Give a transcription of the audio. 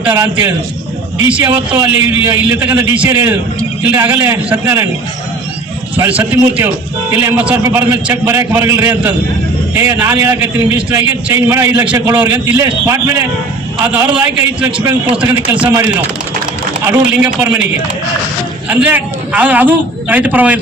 ಅಂತ ಹೇಳಿದ್ರು. DC ಅವತ್ತು ಅಲ್ಲಿ ಇಲ್ಲಿರ್ತಕ್ಕಂಥ DC ಹೇಳಿದ್ರು, ಇಲ್ಲರಿ ಆಗಲೇ ಸತ್ಯನಾರಾಯಣ, ಸಾರಿ, ಸತ್ಯಮೂರ್ತಿ ಅವರು, ಇಲ್ಲ 80,000 ರೂಪಾಯಿ ಬರೆದ ಮೇಲೆ ಚೆಕ್ ಬರೆಯಕ್ಕೆ ಬರಗಿಲ್ರಿ ಅಂತಂದ್ರು. ಏ, ನಾನು ಹೇಳಕತ್ತೀನಿ ಮಿನಿಸ್ಟ್ರಾಗಿ ಚೇಂಜ್ ಮಾಡಿ 5 ಲಕ್ಷ ಕೊಡೋರ್ಗೆ ಅಂತ. ಇಲ್ಲೇ ಸ್ಪಾಟ್ ಮೇಲೆ ಅದು ಹರಿದು ಹಾಕಿ 5 ಲಕ್ಷ ರೂಪಾಯಿ ಕೊಡ್ತಕ್ಕಂಥ ಕೆಲಸ ಮಾಡಿದ್ವಿ ನಾವು ಅಡೂರು ಲಿಂಗಪ್ಪರ ಮನೆಗೆ. ಅಂದರೆ ಅದು ರೈತ ಪರವಾಗಿ.